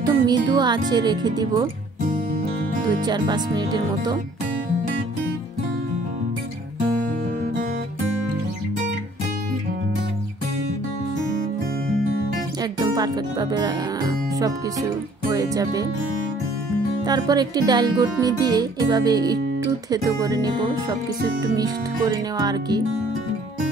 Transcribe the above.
একদম মৃদু আঁচে রেখে দিব 2-4-5 মিনিটের মতো। একদম পারফেক্টভাবে সব কিছু হয়ে যাবে। তারপর একটি ডাল ঘুটনি দিয়ে এভাবে একটু থেতো করে নেব, সব কিছু একটু মিক্সড করে নেওয়া আর কি।